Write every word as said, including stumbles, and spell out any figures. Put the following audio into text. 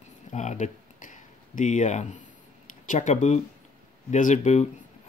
Uh, the the uh, Chukka boot, desert boot.